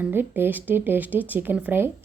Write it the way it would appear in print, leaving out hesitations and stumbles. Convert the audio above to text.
అండి, tasty tasty chicken fry.